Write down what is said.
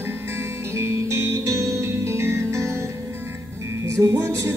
'Cause I want you.